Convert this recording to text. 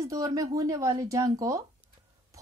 दौर में होने वाले जंग को।